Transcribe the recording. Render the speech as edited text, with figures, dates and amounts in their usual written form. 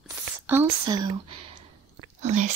Also listen.